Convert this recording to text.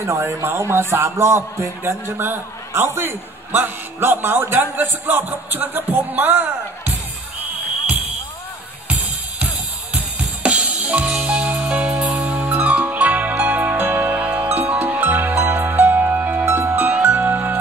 หน่อยเหมามา3 รอบเพลงแดนใช่ไหมเอาสิมารอบเหมาแดนกันสักรอบครับเชิญครับผมมา